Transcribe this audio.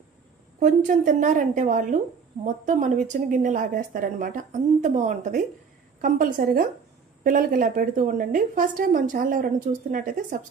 కొంచెం తిన్నారంటే వాళ్ళు మొత్తం మనం ఇచ్చిన గిన్నె లాగేస్తారనమాట. అంత బాగుంటుంది. కంపల్సరిగా పిల్లలకి ఇలా పెడుతూ ఉండండి. ఫస్ట్ టైం మన ఛానల్ ఎవరైనా చూస్తున్నట్టయితే సబ్స్క్రైబ్.